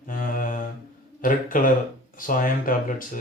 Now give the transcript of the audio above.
Red colour, so iron tablets.